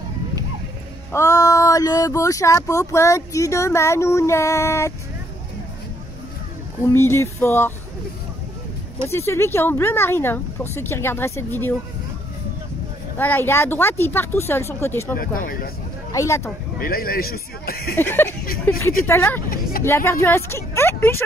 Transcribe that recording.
Oh, le beau chapeau pointu de Manounette. Comme il est fort. Bon, c'est celui qui est en bleu marine, hein, pour ceux qui regarderaient cette vidéo. Voilà, il est à droite et il part tout seul sur le côté, je sais pas pourquoi. Ah, il attend. Mais là, il a les chaussures. Parce que tout à l'heure, il a perdu un ski et une chaussure.